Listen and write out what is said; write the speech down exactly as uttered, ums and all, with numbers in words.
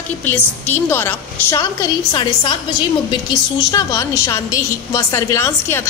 की police team द्वारा शाम करीब साढ़े सात बजे मुखबिर की सूचना व निशानदेही व सर्विलांस के आधार।